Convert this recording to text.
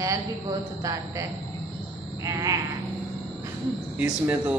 भी बहुत उतारता है। इसमें तो।